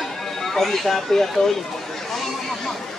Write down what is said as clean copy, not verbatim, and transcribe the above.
កុំការពារតូច។